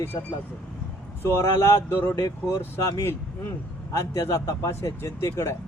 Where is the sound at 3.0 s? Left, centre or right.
Left.